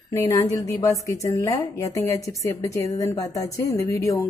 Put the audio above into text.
இன்னைக்கு நாஞ்சில் தீபாஸ் கிச்சனில் ஏத்தங்காய் சிப்ஸ் எப்படி செய்ததுன்னு பார்த்தாச்சு. இந்த வீடியோ.